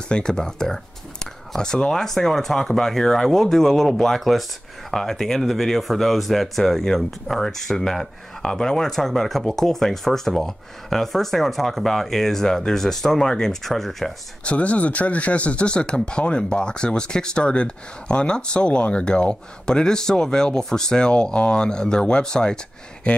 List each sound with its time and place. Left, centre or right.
0.1 s speech: centre
14.4 s speech: left